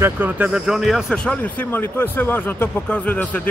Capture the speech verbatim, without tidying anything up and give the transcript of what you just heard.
Očekujem od tebe, Johnny, ja se šalim s tim, ali to je sve važno, to pokazuje da ste.